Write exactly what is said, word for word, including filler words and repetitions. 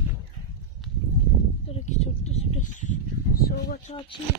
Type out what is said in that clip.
କି ଛୋଟ ଛୋଟ ସୋ ଗଛ ଅଛି।